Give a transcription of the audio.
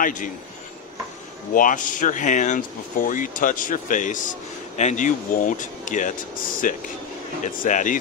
Hygiene. Wash your hands before you touch your face and you won't get sick. It's that easy.